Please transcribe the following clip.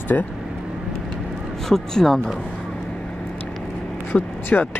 て、そっちなんだろう。そっちは。